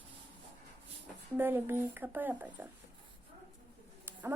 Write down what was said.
Böyle bir kapı yapacağım. Ama